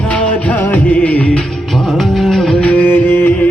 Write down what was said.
राधा हे बावरी.